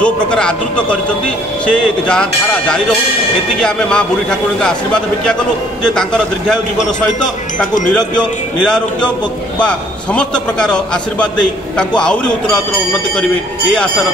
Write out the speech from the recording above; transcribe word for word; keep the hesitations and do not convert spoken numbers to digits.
ଯେଉଁ ପ୍ରକାର ଆଦୃତ କରିଛନ୍ତି, ସେ ଯାହା ଧାରା ଜାରି ରହୁ, ଏତିକି ଆମେ ମା ବୁଢ଼ୀ ଠାକୁରଙ୍କ ଆଶୀର୍ବାଦ ଭିକ୍ଷା କଲୁ ଯେ ତାଙ୍କର ଦୀର୍ଘାୟୁ ଜୀବନ ସହିତ ତାଙ୍କୁ ନିରୋଗ୍ୟ ନିରାରୋଗ୍ୟ ବା ସମସ୍ତ ପ୍ରକାର ଆଶୀର୍ବାଦ ଦେଇ ତାଙ୍କୁ ଆହୁରି ଉତ୍ତରୋତ୍ତର ଉନ୍ନତି କରିବେ, ଏ ଆଶା।